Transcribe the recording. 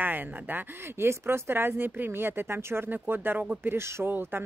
Да, есть просто разные приметы, там черный кот дорогу перешел, там.